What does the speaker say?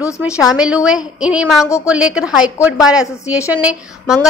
जुलूस में शामिल हुए। इन्हीं मांगों को लेकर high court bar association ने मंगलवार।